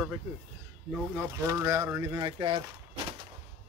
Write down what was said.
Perfect. No, not burned out or anything like that.